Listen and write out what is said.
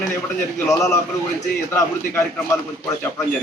ఇవ్వడం జరిగింది. లోలా లోకల్ గురించి, ఇతర అభివృద్ధి కార్యక్రమాల గురించి కూడా చెప్పడం జరిగింది.